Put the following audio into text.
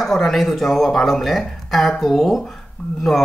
Alternate ဆိုကျွန်တော်တို့ကဘာလုပ်မလဲ echo.